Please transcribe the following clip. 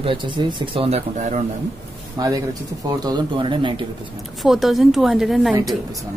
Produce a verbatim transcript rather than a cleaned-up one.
వచ్చేసి six thousand దాకా ఉంటాయి అరౌండ్ మ్యామ్. మా దగ్గర వచ్చేసి four thousand two hundred and ninety rupees madam. Four thousand two hundred and ninety. Rupees.